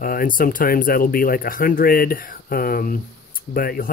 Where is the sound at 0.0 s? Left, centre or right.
Left.